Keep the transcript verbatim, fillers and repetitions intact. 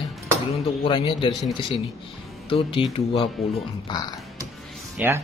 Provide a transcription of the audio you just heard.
Jadi untuk ukurannya dari sini ke sini itu di dua puluh empat ya.